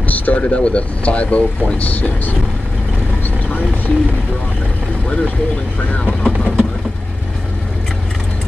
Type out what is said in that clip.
Started out with a 50.6. So times seem to be dropping. Weather's holding for now, knock on wood.